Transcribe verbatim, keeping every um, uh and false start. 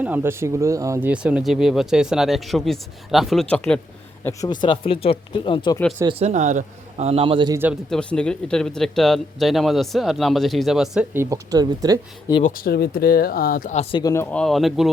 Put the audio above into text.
আমরা সেগুলো দিয়েছি। উনি যে চেয়েছেন। আর একশো পিস রাফেলো চকলেট, একশো পিস রাফেলো চকলেট চেয়েছেন। আর নামাজের হিজাব দেখতে পাচ্ছেন, এটার ভিতরে একটা জায়নামাজ আছে আর নামাজের হিজাব আছে এই বক্সটার ভিতরে। এই বক্সটার ভিতরে আছে এখানে অনেকগুলো।